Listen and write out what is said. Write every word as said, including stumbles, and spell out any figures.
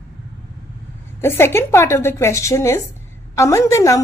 The second part of the question is, among the numbers